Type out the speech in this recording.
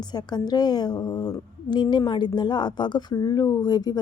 ಯಾಕಂದರೆ ನಿನ್ನೆ ಮಾಡಿದ್ನಲ್ಲ, ಆವಾಗ ಫುಲ್ಲು ಹೆವಿ.